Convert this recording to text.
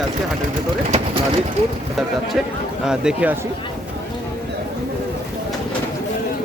আজকে হাটের ভেতরে নাজিরপুর বাজার যাচ্ছে, দেখে আসি।